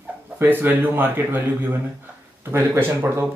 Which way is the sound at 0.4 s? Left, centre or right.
Right.